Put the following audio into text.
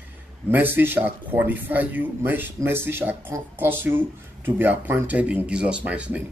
Mercy shall qualify you. Mercy shall cause you to be appointed in Jesus' mighty name.